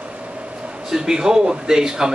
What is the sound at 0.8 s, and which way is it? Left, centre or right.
Speech, centre.